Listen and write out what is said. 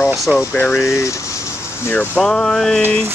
Also buried nearby.